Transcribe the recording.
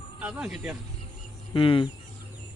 அதான் கிட்டியா. ம்.